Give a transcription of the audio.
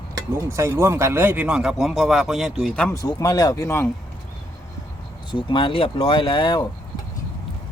ลงใส่ร่วมกันเลยพี่น้องครับผมเพราะว่าพ่อใหญ่ตุ๋ยทำสุกมาแล้วพี่น้อง สุกมาเรียบร้อยแล้ว